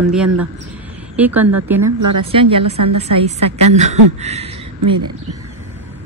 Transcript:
Escondiendo. Y cuando tienen floración ya los andas ahí sacando. Miren.